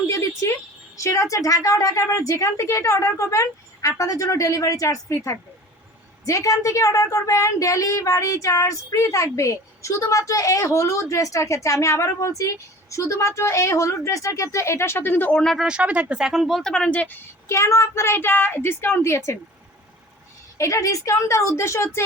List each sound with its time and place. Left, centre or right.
0.1 s a sound: left
0.9 s a woman's voice: left
15.4 s speech: centre
15.6 s speech: centre
16.7 s speech: centre
17.5 s speech: left
20.6 s speech: left